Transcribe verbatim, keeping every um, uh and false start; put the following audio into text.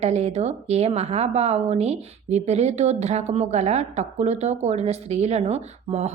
లేదో, ఏ మహాభావుని విపరీతోద్రేకము గల టక్కులతో కూడిన స్త్రీలను మోహ.